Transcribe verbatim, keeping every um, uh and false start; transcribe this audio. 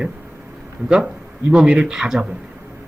그러니까 이 범위를 다 잡아야 돼요.